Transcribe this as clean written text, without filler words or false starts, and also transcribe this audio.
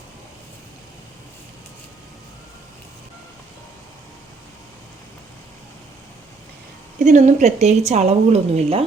ഇതിനൊന്നും പ്രത്യേകിച്ച് അളവുകളൊന്നുമില്ല.